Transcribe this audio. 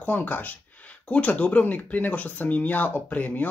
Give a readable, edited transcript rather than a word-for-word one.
On kaže, kuća Dubrovnik prije nego što sam im ja opremio.